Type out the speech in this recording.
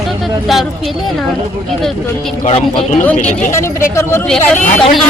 तो दारू पेले ना तिथं दोन तीन ठिकाणी. दोन तीन ठिकाणी ब्रेकरवरून ब्रेकर.